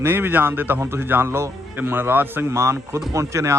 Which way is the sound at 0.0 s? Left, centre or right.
Centre.